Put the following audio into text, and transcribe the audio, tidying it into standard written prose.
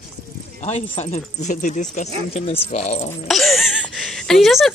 Oh, you found a really disgusting tennis ball. And he doesn't.